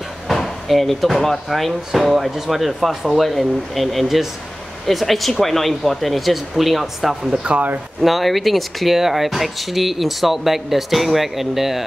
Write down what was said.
And it took a lot of time, so I just wanted to fast forward and just, it's actually quite not important, it's just pulling out stuff from the car. Now everything is clear. I've actually installed back the steering rack and the